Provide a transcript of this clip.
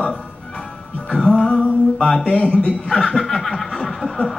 Ikaw. Bate, hindi.